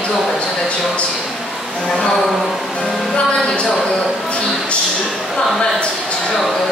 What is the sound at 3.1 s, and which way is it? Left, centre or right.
Speech, left.